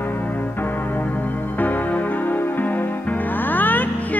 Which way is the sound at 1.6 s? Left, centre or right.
Left.